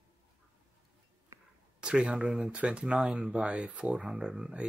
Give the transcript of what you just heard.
329 by 480.